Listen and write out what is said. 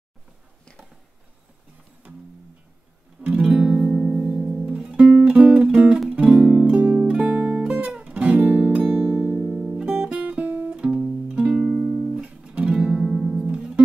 (no speech)